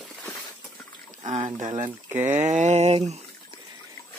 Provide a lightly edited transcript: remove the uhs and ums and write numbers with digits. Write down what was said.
Andalan, geng.